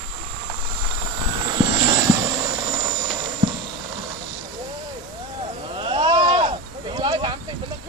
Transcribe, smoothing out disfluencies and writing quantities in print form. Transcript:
430มันต้อง